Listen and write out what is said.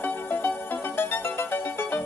(no speech)